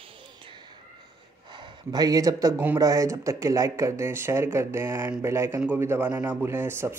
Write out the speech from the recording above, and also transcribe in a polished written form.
भाई ये जब तक घूम रहा है जब तक के लाइक कर दें, शेयर कर दें and bell icon को भी दबाना ना भूलें।